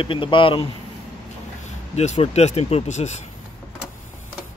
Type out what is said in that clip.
In the bottom, just for testing purposes.